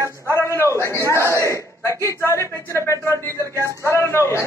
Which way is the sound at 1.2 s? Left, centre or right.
Right.